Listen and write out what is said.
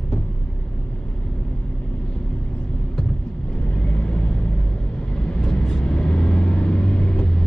(no speech)